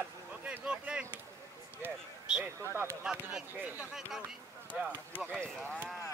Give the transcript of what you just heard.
Oke, go play. Yes. Hey, two touch, maximum. Oke. Ya, oke.